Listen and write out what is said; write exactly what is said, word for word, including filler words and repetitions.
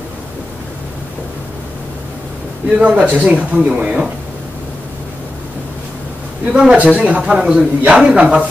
일간과 재성이 합한 경우에요. 일간과 재성이 합하는 것은 양일간